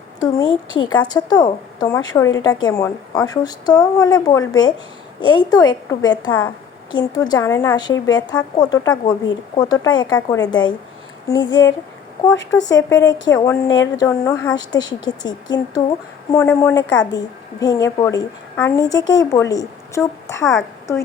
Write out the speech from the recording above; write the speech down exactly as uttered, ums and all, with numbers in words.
তুমি ঠিক আছো তো? তোমার শরীরটা কেমন? অসুস্থ হলে বলবে, এই তো একটু ব্যথা। কিন্তু জানে না সেই ব্যথা কতটা গভীর, কতটা একা করে দেয়। নিজের কষ্ট চেপে রেখে অন্যের জন্য হাসতে শিখেছি, কিন্তু মনে মনে কাঁদি, ভেঙে পড়ি আর নিজেকেই বলি, চুপ থাক তুই।